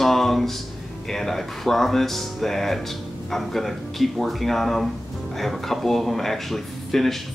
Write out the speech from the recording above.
Songs, and I promise that I'm gonna keep working on them. I have a couple of them actually finished.